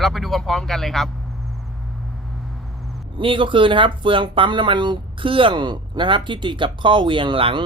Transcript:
เราไปดูพร้อมๆกันเลยครับ นี่ก็คือนะครับเฟืองปั๊มน้ำมันเครื่องนะครับ ที่ติดกับข้อเหวี่ยงหลัง